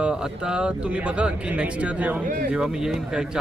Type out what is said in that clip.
आता तुम्ही बघा की नेक्स्ट इयर जेव्हा मी येईन, काही.